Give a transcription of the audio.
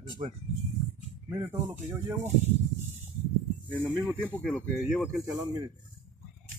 Después, miren todo lo que yo llevo en el mismo tiempo que lo que lleva aquel chalán, miren.